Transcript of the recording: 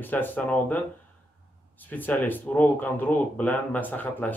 Ishlatishdan oldin специалист, urolog, androlog bilan maslahatlashish.